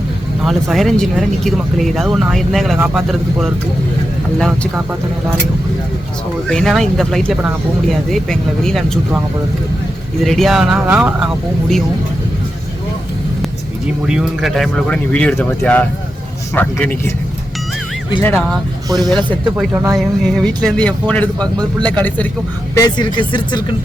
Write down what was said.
4 fire engine வேறு நிற்கிது மக்களே. ஏதாவது ஒன்று ஆயிருந்தா எங்களை காப்பாற்றுறதுக்கு போல இருக்குது. நல்லா வச்சு காப்பாற்றணும் எல்லாரையும். ஸோ இப்போ என்னன்னா, இந்த ஃப்ளைட்டில் இப்போ நாங்கள் போக முடியாது. இப்போ எங்களை வெளியில் அனுப்பிச்சி விட்ருவாங்க போல இருக்குது. இது ரெடியானா தான் நாங்கள் போக முடியும். விதி முடியுங்கிற டைமில் கூட நீ வீடியோ எடுத்த பார்த்தியா? அங்கே நிற்கிறேன். இல்லைடா, ஒரு வேளை செத்து போயிட்டோன்னா என் வீட்டிலேருந்து என் ஃபோன் எடுத்து பார்க்கும்போது புள்ள கடைசி வரைக்கும் பேசியிருக்கு, சிரிச்சிருக்குன்னு.